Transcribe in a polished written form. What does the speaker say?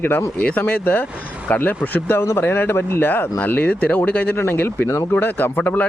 ഈ സമയത്ത് കടലിൽ പ്രക്ഷുബ്ധമാവെന്ന് പറയാനായിട്ട് പറ്റില്ല. നല്ല രീതിയിൽ തിര ഓടി കഴിഞ്ഞിട്ടുണ്ടെങ്കിൽ പിന്നെ നമുക്കിവിടെ കംഫർട്ടബിൾ.